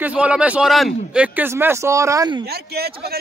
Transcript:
21 बॉलों में 100 रन, 21 में 100 रन। यार कैच।